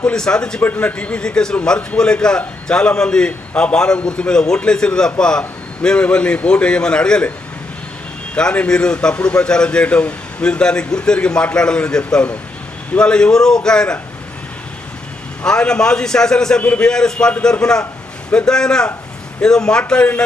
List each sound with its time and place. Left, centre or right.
0.0 s a man's voice: centre
0.6 s a man's voice: left
8.4 s a man's voice: centre
15.4 s a man's voice: centre